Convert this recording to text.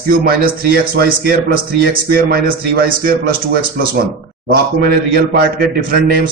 Cube minus 3xy square plus 3x square minus 3y square plus 2x plus 1। तो आपको मैंने real part के different names